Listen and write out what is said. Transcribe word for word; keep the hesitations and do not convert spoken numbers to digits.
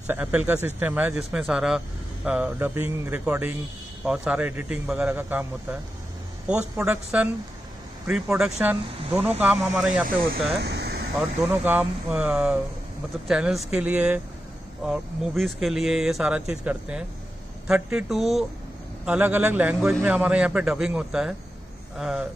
Apple का system है जिसमें सारा डबिंग, रिकॉर्डिंग और सारा एडिटिंग वगैरह का काम होता है। Post production, pre production दोनों काम हमारे यहाँ पे होता है और दोनों काम आ, मतलब चैनल्स के लिए और मूवीज़ के लिए ये सारा चीज़ करते हैं। थर्टी टू अलग अलग लैंग्वेज में हमारे यहाँ पे डबिंग होता है। आ,